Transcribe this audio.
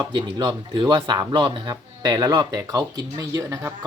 เย็นอีกรอบถือว่า 3 รอบนะครับ แต่ละรอบแต่เขากินไม่เยอะนะครับ